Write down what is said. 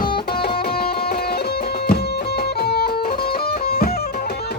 (no speech)